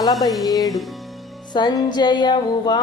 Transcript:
47. Sanjaya.